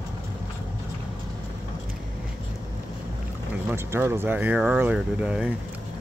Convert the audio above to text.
There's a bunch of turtles out here earlier today.